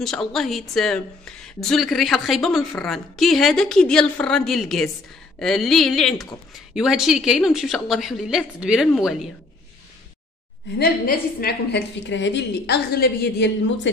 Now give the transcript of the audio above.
ان شاء الله تزول لك الريحة الخايبة من الفران، كي هذا كي ديال الفران ديال الغاز اللي عندكم. ايوا هادشي اللي كاين، ونمشيو ان شاء الله بحول الله التدبيره الموالية. هنا البنات جيت معكم هاد الفكرة هذه اللي أغلبية ديال.